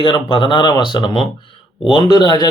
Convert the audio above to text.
அதிகாரம் 16ஆம் வசனமும் 1 ராஜா.